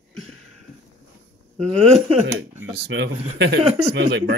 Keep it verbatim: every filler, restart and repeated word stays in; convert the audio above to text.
Look, you smell, it smells like burnt.